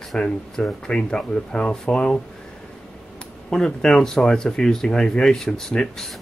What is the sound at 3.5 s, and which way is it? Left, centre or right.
Speech, centre.